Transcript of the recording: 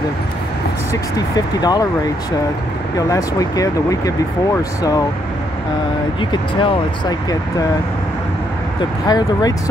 The $60, $50 range, you know, last weekend, the weekend before. So you can tell it's like at the higher the rates.